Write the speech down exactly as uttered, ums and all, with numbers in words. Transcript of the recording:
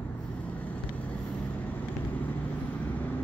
(no speech)